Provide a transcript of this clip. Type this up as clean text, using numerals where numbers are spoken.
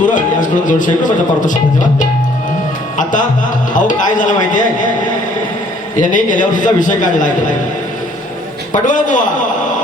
यांच्याकडून 201 रुपयाचा पारितोषिक. धन्यवाद. आता अहो काय झालं माहिती आहे, यांनी गेल्या वर्षीचा विषय काढला आहे. पडवळ बुवा.